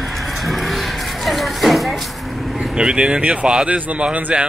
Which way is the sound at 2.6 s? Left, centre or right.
Centre.